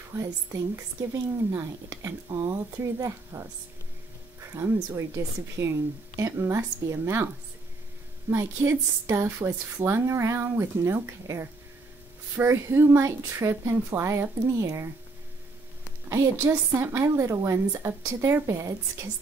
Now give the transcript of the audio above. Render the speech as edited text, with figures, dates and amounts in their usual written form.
'Twas Thanksgiving night, and all through the house crumbs were disappearing. It must be a mouse. My kids' stuff was flung around with no care for who might trip and fly up in the air. I had just sent my little ones up to their beds 'cause